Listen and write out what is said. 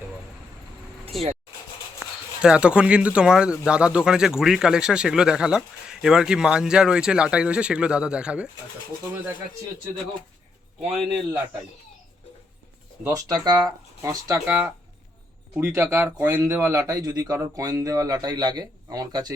ঠিক আছে। তো এতক্ষণ কিন্তু তোমার দাদার দোকানে যে ঘুড়ির কালেকশন সেগুলো দেখালাম। এবার কি মাঞ্জা রয়েছে, লাটাই রয়েছে, সেগুলো দাদা দেখাবে। আচ্ছা, প্রথমে দেখাচ্ছি হচ্ছে দেখো কয়েনের লাটাই, 10 টাকা, 5 টাকা, 20 টাকার কয়েন দেওয়া লাটাই। যদি কারোর কয়েন দেওয়া লাটাই লাগে আমার কাছে।